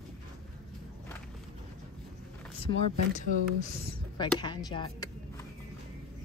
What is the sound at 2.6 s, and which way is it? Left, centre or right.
Speech, centre.